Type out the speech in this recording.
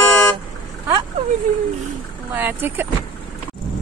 ها الله يعطيك.